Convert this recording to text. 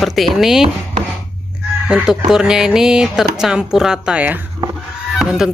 Seperti ini. Untuk purnya ini tercampur rata ya. Dan